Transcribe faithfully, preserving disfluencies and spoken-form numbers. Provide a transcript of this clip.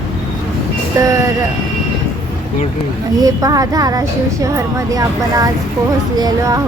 तर हे पहा, धाराशिव शहरमध्ये आपण आज पोहोचलेलो आहोत.